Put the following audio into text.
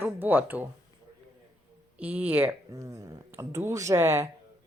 Роботу. І дуже.